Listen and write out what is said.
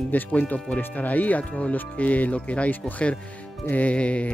Descuento por estar ahí a todos los que lo queráis coger.